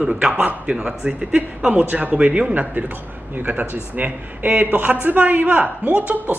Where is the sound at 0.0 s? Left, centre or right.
Centre.